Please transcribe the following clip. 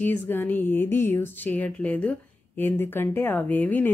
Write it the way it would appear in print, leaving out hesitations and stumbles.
cheese కానీ ఏది use చేయట్లేదు, ఎందుకంటే అవేవి నేను